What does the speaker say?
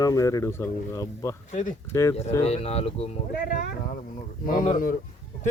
ஏறிடும் சார் உங்களுக்கு. அப்பா, சரி. சரி. 24 3. 300.